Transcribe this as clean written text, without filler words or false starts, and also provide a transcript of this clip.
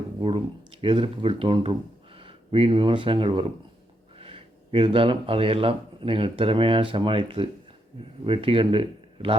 கூடும், எதிர்ப்புகள் தோன்றும், வீண் விமர்சனங்கள் வரும். இருந்தாலும் அதையெல்லாம் நீங்கள் திறமையாக சமாளித்து வெற்றி கண்டு.